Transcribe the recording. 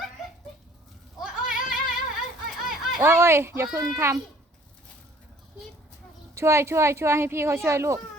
โอ๊ยโอ๊ยโอ๊ยโอ๊ยโอ๊ยโอ๊ยโอ๊ยโอ๊ย โอ้ยอย่าเพิ่งทำช่วยช่วยช่วยให้พี่เขาช่วยลูก